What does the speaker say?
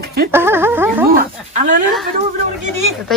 เอาเลยเลยไปดูไปดูดีดี ไป